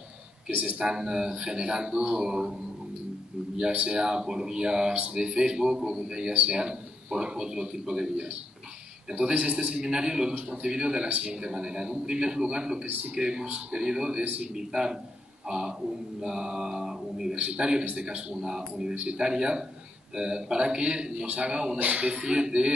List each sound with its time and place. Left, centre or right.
0.5 s speech: right
0.7 s a man's voice: centre
3.7 s a man's voice: right
9.5 s a man's voice: right
11.1 s speech: right
11.4 s a man's voice: centre
17.4 s a man's voice: right